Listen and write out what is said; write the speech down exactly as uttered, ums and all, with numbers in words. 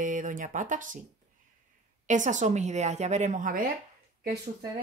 Doña Pata, sí. Esas son mis ideas. Ya veremos a ver qué sucede.